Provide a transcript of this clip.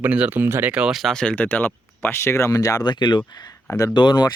पण जर तुमचं झाड एका वर्ष असेल तर त्याला 500 ग्राम म्हणजे अर्धा किलो, आणि जर 2 वर्ष.